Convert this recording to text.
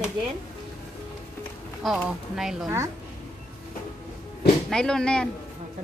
Jen? Oo, nylon. Ha? Nylon na yan.